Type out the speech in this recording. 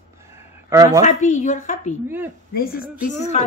All right, wife. Happy, you're happy. Yeah. This is how.